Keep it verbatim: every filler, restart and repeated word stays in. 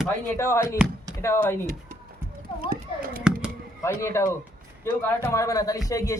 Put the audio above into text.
হয়নি, এটাও হয়নি, এটাও হয়নি, হয়নি এটাও। কেউ কারোটা মারবে না, তাহলে সে গিয়ে।